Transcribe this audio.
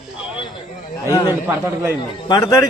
అయిందండి, పడతడకలు అయింది. పడతాడు.